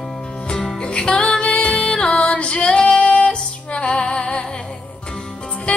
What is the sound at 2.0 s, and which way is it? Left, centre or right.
Female singing, left.